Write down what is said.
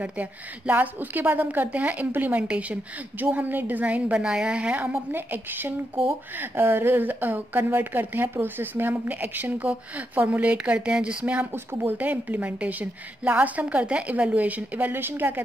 करते हैं। लास्ट उसके बाद हम करते हैं इम्प्लीमेंटेशन। जो हमने डिज़ाइन बनाया है हम अपने एक्शन को कन्वर्ट करते हैं प्रोसेस में, हम अपने एक्शन को फॉर्मुलेट करते हैं जिसमें हम उसको बोलते हैं इम्प्लीमेंटेशन। लास्ट हम करते हैं इवेलुएशन। इवेलुएशन क्या कहते हैं?